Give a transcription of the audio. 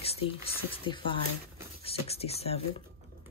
60, 65, 67.